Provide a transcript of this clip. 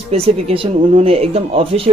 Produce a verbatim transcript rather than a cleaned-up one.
Specification उन्होंने एकदम official.